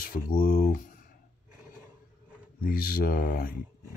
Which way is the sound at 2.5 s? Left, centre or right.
Left.